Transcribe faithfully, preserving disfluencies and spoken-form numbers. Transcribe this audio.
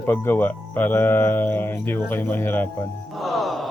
Paggawa para hindi ko kayo mahirapan.